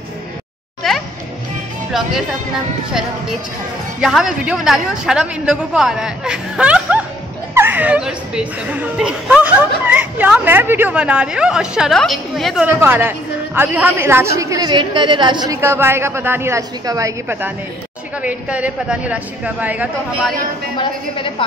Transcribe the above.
Bloggers अपना शर्म बेच खाते हैं। यहाँ मैं वीडियो बना रही हूँ, शर्म इन लोगों को आ रहा है। ब्लॉगर्स बेशरम होते हैं। यहाँ मैं वीडियो बना रही हूँ और शर्म ये दोनों को आ रहा है। अभी हम राशि के लिए वेट कर रहे हैं, राशि कब आएगा पता नहीं, राशि कब आएगी पता नहीं, राशि का वेट कर रहे हैं, पता नहीं राशि कब आएगा। तो हमारा पहले।